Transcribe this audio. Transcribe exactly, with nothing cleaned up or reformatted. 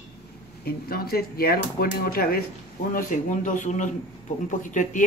Entonces ya lo ponen otra vez unos segundos, unos, un poquito de tiempo.